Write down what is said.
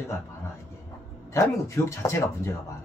많아 이게. 대한민국 교육 자체가 문제가 많아.